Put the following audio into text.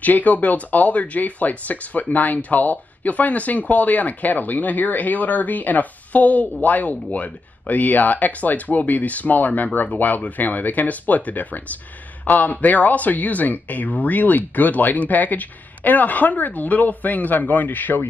Jayco builds all their J-Flights 6'9" tall. You'll find the same quality on a Catalina here at Haylett RV and a full Wildwood. The X-Lights will be the smaller member of the Wildwood family. They kind of split the difference. They are also using a really good lighting package and 100 little things I'm going to show you.